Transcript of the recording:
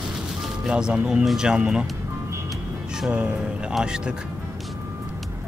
Birazdan da unlayacağım bunu. Şöyle açtık.